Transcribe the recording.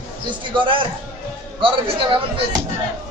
Piece কি ঘরের? ঘরের পিস না এমন পিস?